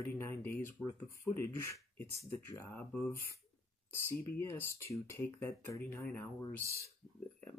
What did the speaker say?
39 days worth of footage, it's the job of CBS to take that 39 hours.